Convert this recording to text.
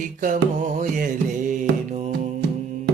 ఇక మోయలేను.